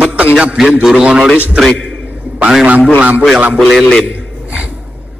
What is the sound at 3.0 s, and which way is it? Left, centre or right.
Mantra, right.